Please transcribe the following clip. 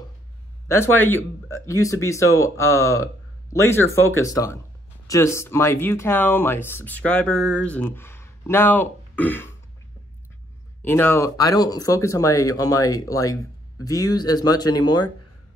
That's why I used to be so laser focused on just my view count, my subscribers, and now, you know, I don't focus on my like views as much anymore.